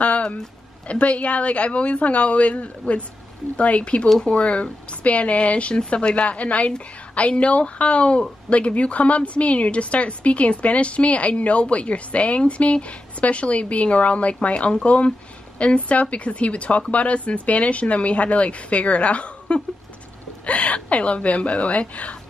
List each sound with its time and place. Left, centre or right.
0.0 s a sound: left
0.8 s speech: left
20.4 s speech: left